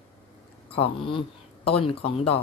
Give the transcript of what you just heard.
ของต้นของดอก